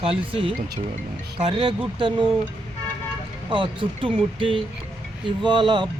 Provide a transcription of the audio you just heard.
కలిసి కర్రెగుట్టను చుట్టుముట్టి ఇవాళ.